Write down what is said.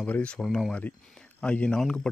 அவரை சொன்ன மாதிரி ஆகிய 4.